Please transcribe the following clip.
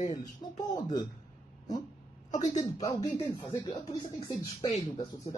Eles. Não pode. Alguém tem de fazer. A polícia tem que ser de espelho da sociedade.